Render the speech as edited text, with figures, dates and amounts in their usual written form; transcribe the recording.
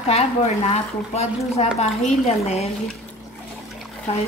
Carbonato, pode usar barrilha leve, faz.